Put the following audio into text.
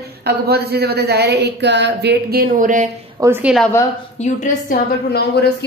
आपको बहुत अच्छे से पता, जाहिर है एक वेट गेन हो रहा है और उसके अलावा यूट्रस जहां पर प्रोलॉन्ग हो रहा है उसकी।